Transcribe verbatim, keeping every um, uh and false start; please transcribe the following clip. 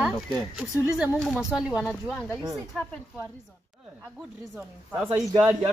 Ondokee. Usiulize Mungu maswali, wanajuanga. You see, it happened for a reason. A good reason, in fact. Sasa hii gari.